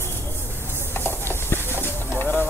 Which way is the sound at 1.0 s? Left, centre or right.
Left.